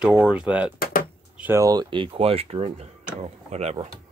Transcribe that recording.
Stores that sell equestrian or whatever.